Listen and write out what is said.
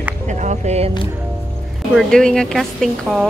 And Alvin. We're doing a casting call.